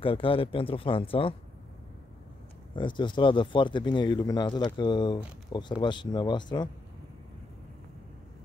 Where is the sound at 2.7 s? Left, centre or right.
Centre.